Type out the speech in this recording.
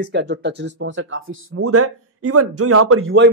इसका जो touch response है काफी स्मूथ है। इवन जो यहाँ पर यूआई।